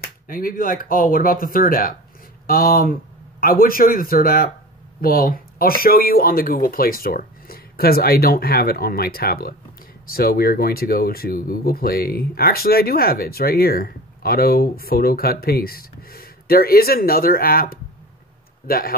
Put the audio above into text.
Now you may be like, oh, what about the third app? I would show you the third app. Well, I'll show you on the Google Play Store because I don't have it on my tablet. So we are going to go to Google Play. Actually, I do have it. It's right here. Auto Photo Cut Paste. There is another app that helps.